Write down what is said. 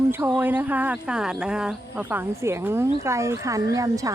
โชยนะคะ อากาศนะคะมาฟังเสียงไกลขันยามเช้า